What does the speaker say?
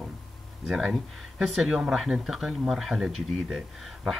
زين عيني، هسه اليوم راح ننتقل مرحلة جديدة، راح.